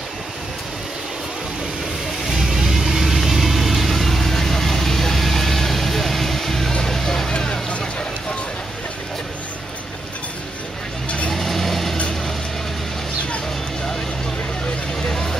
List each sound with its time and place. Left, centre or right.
2.3 s vehicle: centre
11.2 s vehicle: centre
15.0 s vehicle: centre